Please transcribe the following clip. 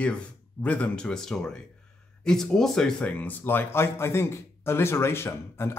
Give rhythm to a story. It's also things like, I think alliteration and